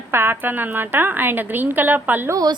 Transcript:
Pattern అనమాట. And green colour పళ్ళు.